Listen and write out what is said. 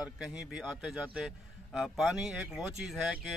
कहीं भी आते जाते पानी एक वो चीज़ है कि।